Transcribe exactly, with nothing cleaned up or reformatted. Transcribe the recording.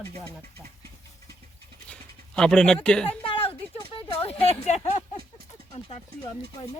આપણે નક્કી ત્રણ દાડા સુધી ચૂપે જ હોય. અને તારથી અમે કોઈ.